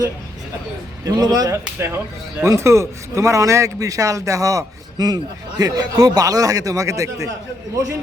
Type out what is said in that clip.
ধন্যবাদ। বন্ধু, তোমার অনেক বিশাল দেহ, খুব ভালো লাগে তোমাকে দেখতে।